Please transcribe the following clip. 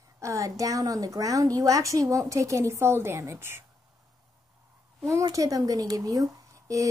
down on the ground, you actually won't take any fall damage. One more tip I'm going to give you is